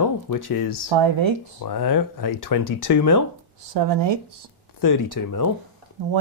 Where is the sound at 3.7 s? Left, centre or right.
Right.